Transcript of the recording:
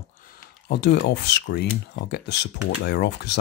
I'll do it off screen. I'll get the support layer off because